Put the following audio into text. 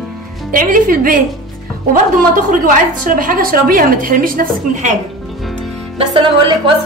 اعمليه في البيت، وبرده ما تخرجي وعايزه تشربي حاجة اشربيها، ما تحرميش نفسك من حاجة. بس أنا بقول لك وصفه.